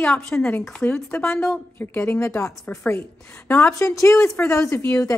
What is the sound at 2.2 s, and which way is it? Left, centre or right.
Speech, left.